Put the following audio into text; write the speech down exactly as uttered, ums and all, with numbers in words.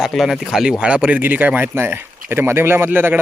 टाकला ना, ती खाली व्हाळापर्यंत गेली काय माहीत नाही. त्याच्या मध्ये मधल्या दगडात.